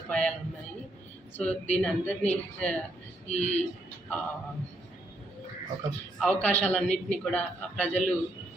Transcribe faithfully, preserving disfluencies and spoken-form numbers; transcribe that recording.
సదుపాయాలు ఉన్నాయి. సో దీని అందరినీ ఆ, ఈ ఆ, అవకాశాలన్నింటినీ కూడా ప్రజలు.